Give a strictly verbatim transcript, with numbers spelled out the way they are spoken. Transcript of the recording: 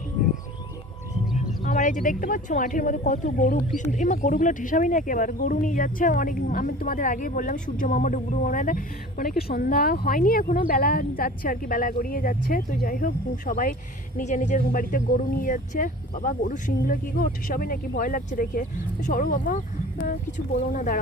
আমার এই যে দেখতে পাচ্ছ মাঠের মধ্যে কত গরু, কি সুন্দর। এমা গরুগুলো ঠেসাবি না একেবারে, গরু নিয়ে যাচ্ছে অনেক। আমি তোমাদের আগেই বললাম সূর্য মামা ডুবরু মামা, অনেকে সন্ধ্যা হয়নি এখনও, বেলা যাচ্ছে আর কি, বেলা গড়িয়ে যাচ্ছে। তো যাই হোক, সবাই নিজে নিজের বাড়িতে গরু নিয়ে যাচ্ছে। বাবা গরুর শিংগুলো কি গো ঠেসাবি নাকি, ভয় লাগছে দেখে। সরো বাবা, কিছু বলো না, দাঁড়াও।